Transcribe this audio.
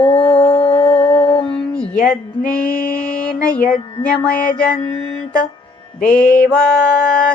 ॐ यज्ञेन यज्ञमयजन्त देवा.